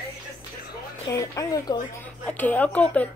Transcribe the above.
Okay, I'm gonna go. Okay, I'll go back.